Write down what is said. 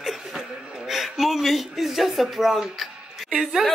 Mommy, it's just a prank. It's just.